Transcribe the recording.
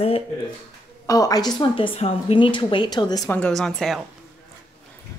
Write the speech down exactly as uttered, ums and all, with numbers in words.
It? It is. Oh, I just want this home. We need to wait till this one goes on sale.